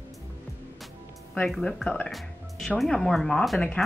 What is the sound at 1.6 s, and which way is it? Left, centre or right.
Speech, centre.